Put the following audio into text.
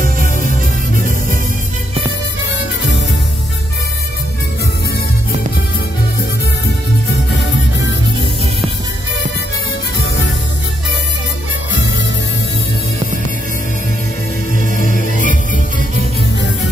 (no speech)